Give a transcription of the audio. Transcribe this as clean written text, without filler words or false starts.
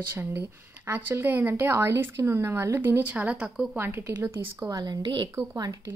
అండి. యాక్చువల్గా ఏంటంటే ఆయిలీ స్కిన్ ఉన్న వాళ్ళు దీన్ని చాలా తక్కువ క్వాంటిటీలో తీసుకోవాలండి. ఎక్కువ క్వాంటిటీలో.